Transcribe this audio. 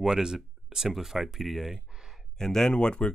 What is a simplified PDA? And then what we're